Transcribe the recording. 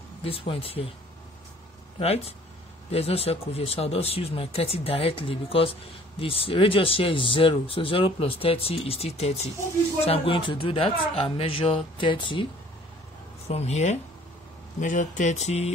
This point here, right? There's no circle here, so I'll just use my 30 directly because this radius here is 0. So 0 plus 30 is still 30. So I'm going to do that. I measure 30 from here, measure 30.